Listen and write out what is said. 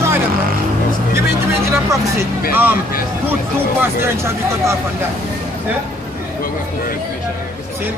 Try them, man. Give me in a prophecy. Two parts therein shall be cut off on that. See? See?